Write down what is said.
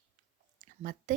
ಮತ್ತು.